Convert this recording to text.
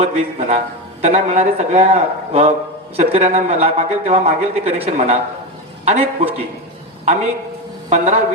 वीज म्हणा, त्यांना मिळणारे सगळ्या शेतकऱ्यांना मागेल तेव्हा मागेल ते कनेक्शन म्हणा, अनेक गोष्टी आम्ही 15.